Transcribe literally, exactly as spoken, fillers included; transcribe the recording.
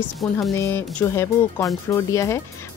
Spoon हमने जो है वो कॉर्नफ्लोर लिया है।